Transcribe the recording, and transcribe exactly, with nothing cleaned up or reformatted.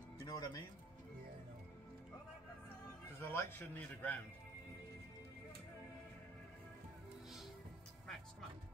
You know what I mean? Yeah, I know. Because the light shouldn't need a ground. Max, come on.